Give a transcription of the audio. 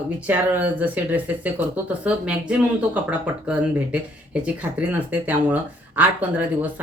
विचार जसे ड्रेसेसचे करतो तसं मॅक्झिमम तो कपडा पटकन भेटेल ह्याची खात्री नसते. त्यामुळं 8-15 दिवस.